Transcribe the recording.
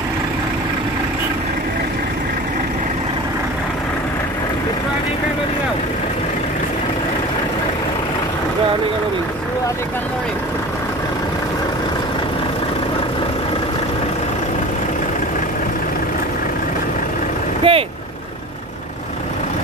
Suruh alihkan lori kau. Suruh alihkan lori. Suruh alihkan lori. Okey.